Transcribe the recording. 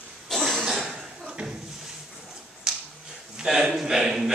Men, men,